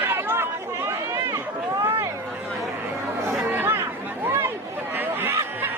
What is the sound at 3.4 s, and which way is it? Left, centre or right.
Chatter, right.